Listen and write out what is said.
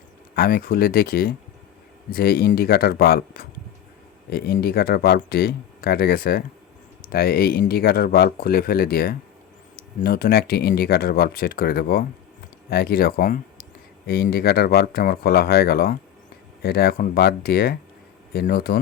আমি খুলে দেখি যে ইন্ডিকেটর বাল্ব, এই ইন্ডিকেটর বাল্বটি কাটে গেছে। তাই এই ইন্ডিকেটর বাল্ব খুলে ফেলে দিয়ে নতুন একটি indicator bulb set করে দেব। একই রকম এই ইন্ডিকেটর বাল্বটি আমার খোলা হয়ে গেল। এটা এখন বাদ দিয়ে এই নতুন।